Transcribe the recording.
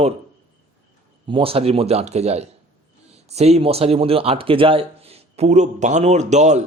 মশারির মধ্যে আটকে যায়। সেই মশারির মধ্যে আটকে যায় পুরো বানর দল।